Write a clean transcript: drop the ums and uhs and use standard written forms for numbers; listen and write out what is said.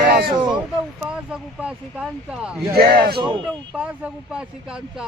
असो. बौद्ध उपासक उपासिकांचा विजय असो. बौद्ध उपासक उपासिकांचा.